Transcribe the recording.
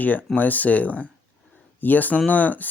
Мойсеєва. Є основною.